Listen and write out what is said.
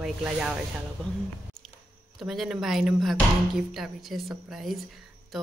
એકલા જ આવે છે આ લોકો. તો મેં છે ને ભાઈને ભાભીને ગિફ્ટ આપી છે સરપ્રાઈઝ. તો.